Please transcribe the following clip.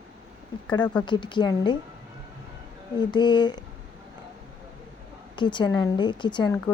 ఇక్కడ ఒక కిటికీ అండి. ఇది కిచెన్ అండి. కిచెన్.